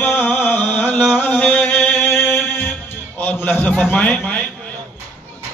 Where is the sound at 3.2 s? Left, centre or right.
Left.